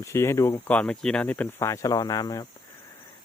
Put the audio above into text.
ชี้ให้ดูก่อนเมื่อกี้นะที่เป็นฝายชะลอน้ำนะครับ